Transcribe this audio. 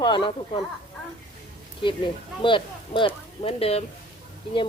พอเนาะทุกคน คลิปนี้เมิดเมิดเหมือนเดิม กินยัง